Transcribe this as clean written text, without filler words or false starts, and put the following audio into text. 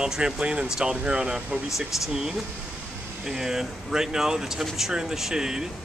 Trampoline installed here on a Hobie 16, and right now the temperature in the shade